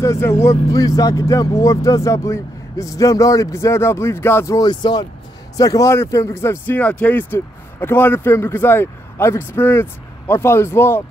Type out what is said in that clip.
Says that whoever believes is not condemned, but whoever does not believe is condemned already because they have not believed God's only Son. So I come out of here, family, because I've seen, I've tasted. I come out here, family, because I've experienced our Father's love.